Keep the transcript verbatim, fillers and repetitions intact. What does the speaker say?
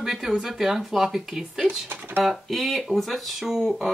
Biti uzeti jedan fluffy kistić i uzet ću.